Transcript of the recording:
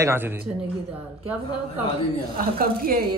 कहाँ से थे? चने की दाल क्या पता कब की है ये।